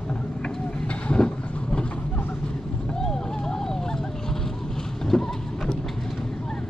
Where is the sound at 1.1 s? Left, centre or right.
Left.